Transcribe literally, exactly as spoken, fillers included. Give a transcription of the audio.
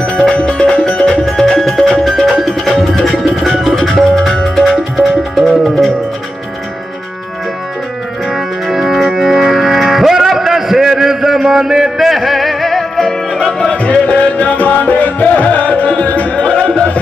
हो रब दा शेर ज़माने ते है। रब दा शेर ज़माने ते है।